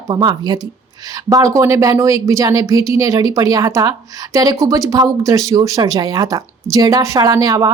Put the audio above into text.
આપવામાં આવી હતી. બાળકો અને બહેનો એકબીજાને ભેટીને રડી પડ્યા હતા, ત્યારે ખૂબ જ ભાવુક દ્રશ્યો સર્જાયા હતા. જેડા શાળાને આવા